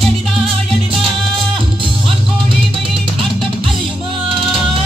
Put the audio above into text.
எளிதா எளிதா வான்கோழி மயிலின் ஆட்டம் அறியுமா?